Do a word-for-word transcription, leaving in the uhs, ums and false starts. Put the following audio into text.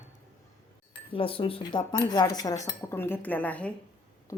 लसूणसुद्धा आपण जाडसर असा कुटून घेतलेला आहे.